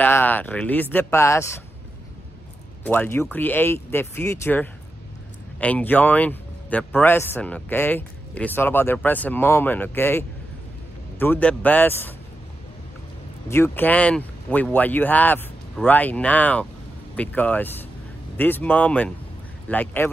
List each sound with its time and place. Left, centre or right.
0.0 s speech: centre
2.8 s speech: centre
13.5 s speech: centre